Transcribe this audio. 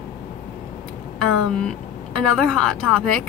Another hot topic.